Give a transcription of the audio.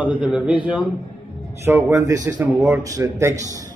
The television. So when this system works, it takes